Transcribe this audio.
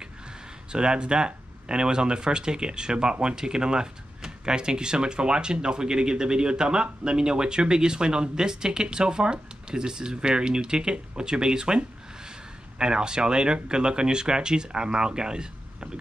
So that's that. And it was on the first ticket. Should have bought one ticket and left. Guys, thank you so much for watching. Don't forget to give the video a thumb up. Let me know what's your biggest win on this ticket so far, because this is a very new ticket. What's your biggest win? And I'll see y'all later. Good luck on your scratchies. I'm out, guys. Have a good